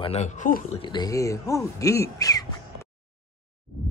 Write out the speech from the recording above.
I know. Whew, look at the head. Whew, geek.